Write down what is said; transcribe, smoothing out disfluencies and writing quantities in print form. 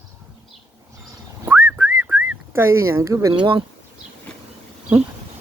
ไก่อหย่างคือเป็นง่วง